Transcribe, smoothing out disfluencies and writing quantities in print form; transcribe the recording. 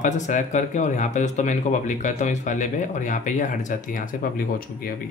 से सेलेक्ट करके और यहाँ पे दोस्तों मैं इनको पब्लिक करता हूँ इस वाले पे, और यहाँ पे ये हट जाती है, यहाँ से पब्लिक हो चुकी है अभी।